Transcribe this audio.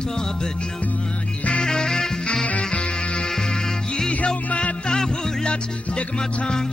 በናኝ ይኸው መጣሁላት ደግማታ።